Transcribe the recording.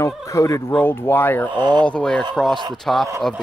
Coated rolled wire all the way across the top of the